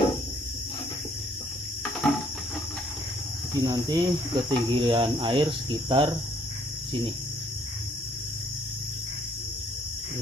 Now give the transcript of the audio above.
Jadi nanti ketinggian air sekitar sini.